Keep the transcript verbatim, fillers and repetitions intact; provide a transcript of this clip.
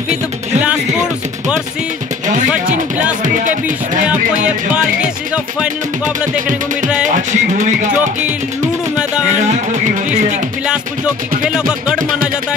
With Bilaspur versus Sachin Bilaspur के बीच में आपको ये बाल केसरी का फाइनल मुकाबला देखने को मिल रहा है, अच्छी भूमिका जो कि लूणू मैदान डिस्ट्रिक्ट बिलासपुर, जो कि खेलों का गढ़ माना जाता है।